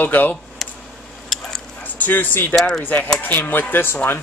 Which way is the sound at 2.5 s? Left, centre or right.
Centre.